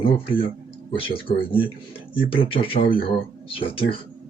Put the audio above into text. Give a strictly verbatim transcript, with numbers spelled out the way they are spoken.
Онуфрія у святкові дні і причащав його святих.